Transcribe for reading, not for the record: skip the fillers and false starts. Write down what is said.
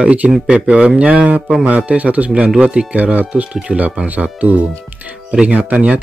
Izin BPOM-nya POM HT 192300781. Peringatan ya,